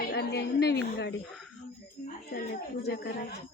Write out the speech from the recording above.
आणली आणि नवीन गाडी. चालले पूजा करायची.